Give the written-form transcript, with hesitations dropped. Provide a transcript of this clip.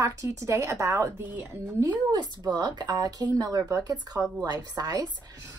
Talk to you today about the newest book, Kane Miller book. It's called Lifesize.